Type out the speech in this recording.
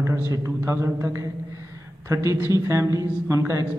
से 2000 तक है। 33 फैमिलीज़, उनका।